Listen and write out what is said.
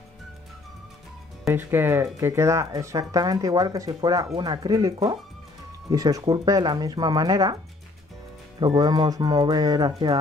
Veis que queda exactamente igual que si fuera un acrílico y se esculpe de la misma manera. Lo podemos mover hacia